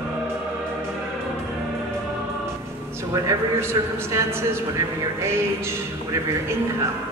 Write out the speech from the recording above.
So whatever your circumstances, whatever your age, whatever your income,